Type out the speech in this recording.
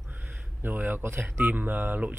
Rồi có thể tìm lộ.